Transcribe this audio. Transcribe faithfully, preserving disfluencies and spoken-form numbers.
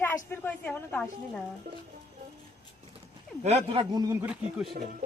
আসতে কইছি, এখনো তো আসলি না। এ তোরা গুনগুন করে কি করছিস রে?